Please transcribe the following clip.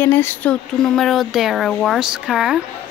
Tienes tu número de Rewards Card.